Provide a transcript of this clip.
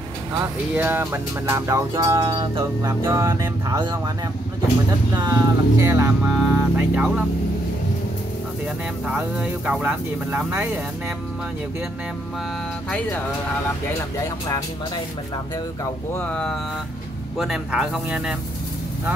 Đó thì mình làm đồ cho, thường làm cho anh em thợ không anh em. Nói chung mình ít làm xe làm tại chỗ lắm. Đó, thì anh em thợ yêu cầu làm gì mình làm nấy, thì anh em nhiều khi anh em thấy làm vậy không làm, nhưng mà ở đây mình làm theo yêu cầu của anh em thợ không nha anh em. Đó.